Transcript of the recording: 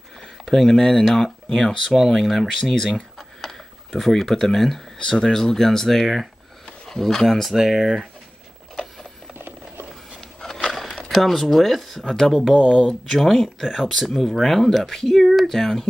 Putting them in and not, you know, swallowing them or sneezing before you put them in. So there's little guns there, little guns there. Comes with a double ball joint that helps it move around up here, down